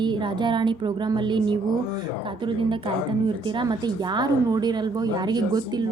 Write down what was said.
ರಾಜಾರಾಣಿ ಪ್ರೋಗ್ರಾಮಲ್ಲಿ ನೀವು ಕಾತುರದಿಂದ ಕಾಯ್ತಾನೂ ಇರ್ತೀರಾ ಮತ್ತು ಯಾರು ನೋಡಿರಲ್ವೋ, ಯಾರಿಗೆ ಗೊತ್ತಿಲ್ವೋ.